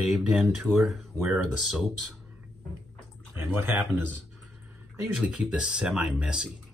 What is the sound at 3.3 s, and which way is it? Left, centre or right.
Speech, right.